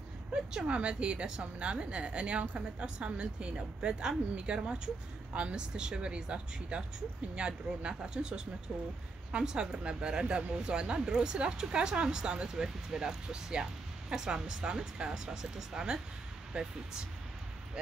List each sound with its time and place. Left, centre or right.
0.7 s a woman's voice: right